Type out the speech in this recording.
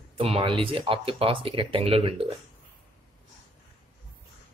तो मान लीजिए आपके पास एक रेक्टेंगुलर विंडो है।